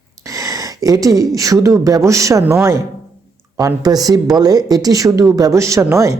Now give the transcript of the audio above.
এটি শুধু ব্যবসা নয়। অনপ্যাসিভ বলে, এটি শুধু ব্যবসা নয়।